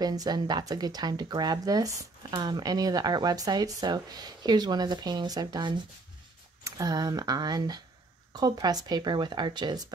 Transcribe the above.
Then that's a good time to grab this, any of the art websites. So here's one of the paintings I've done on cold press paper with Arches.